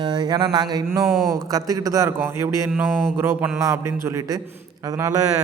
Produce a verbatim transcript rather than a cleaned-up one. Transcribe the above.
ஏன்னா நாங்கள் இன்னும் கற்றுக்கிட்டு தான் இருக்கோம், எப்படி இன்னும் க்ரோ பண்ணலாம் அப்படின்னு சொல்லிட்டு. அதனால்.